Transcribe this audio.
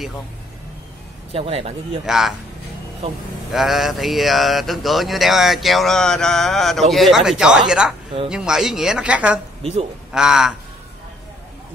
Không? Treo cái này bán cái kia. À. Không. Thì tương tự như treo đầu dê bán thịt chó vậy đó. Ừ. Nhưng mà ý nghĩa nó khác hơn. Ví dụ. À.